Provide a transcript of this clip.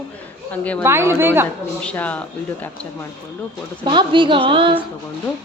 ಹಾಗೆ ಒಂದು 10 ನಿಮಿಷ ವೀಡಿಯೋ ಕ್ಯಾಪ್ಚರ್ ಮಾಡಿಕೊಂಡು, ಫೋಟೋಸ್ ಬಾ ಬೇಗ. ತೊಗೊಂಡು.